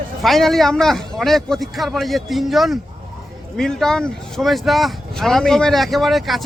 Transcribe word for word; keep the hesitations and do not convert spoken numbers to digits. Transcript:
Finally আমরা অনেক প্রতীক্ষার পরে যে তিনজন, মিল্টন, সোমেশদা, সঙ্গমের একেবারে কাছে।